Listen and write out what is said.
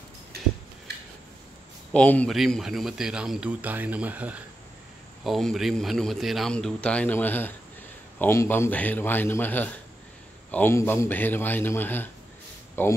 ओम ह्रीं हनुमते रामदूताय नमः। ओम ह्रीं हनुमते रामदूताय नमः। ओम बम भैरवाय नमः। ओम बम भैरवाय नमः। ओम।